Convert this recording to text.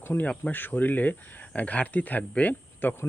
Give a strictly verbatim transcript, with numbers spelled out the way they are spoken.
যখনই আপনার শরীরে ঘাটতি থাকবে তখন।